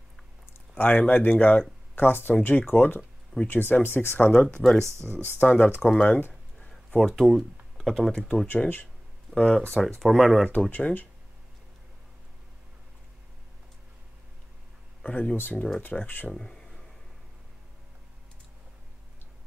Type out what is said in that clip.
I am adding a custom G code, which is M600, very standard command for tool automatic tool change. Sorry, for manual tool change. Reducing the retraction.